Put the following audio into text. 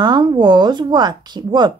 Was walking.